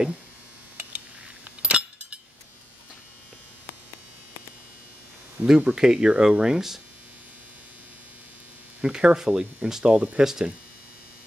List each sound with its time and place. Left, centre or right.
1.6 s a sound: centre
5.4 s speech: centre
8.8 s speech: right
9.9 s speech: right
10.2 s speech: centre